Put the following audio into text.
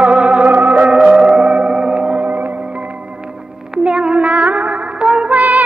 នាងណាពងវែ។